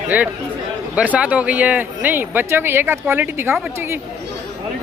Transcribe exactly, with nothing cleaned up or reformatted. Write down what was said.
Rate बरसात हो गई है। नहीं, बच्चों की एक आध क्वालिटी दिखाओ बच्चे की।